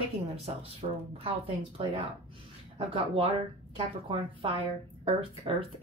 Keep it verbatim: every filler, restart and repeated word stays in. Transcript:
Kicking themselves for how things played out. I've got water, Capricorn, fire, earth, earth,